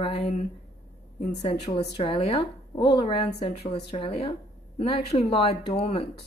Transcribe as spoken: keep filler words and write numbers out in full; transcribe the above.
Rain in Central Australia, all around Central Australia, and they actually lie dormant.